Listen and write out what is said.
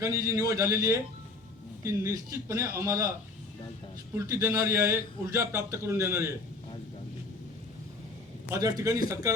ठिकाणी जी निवड झालेली आहे ती निश्चितपणे आम्हाला स्फूर्ती देणारी आहे, ऊर्जा प्राप्त करून देणारी आहे. आज या ठिकाणी सत्कार.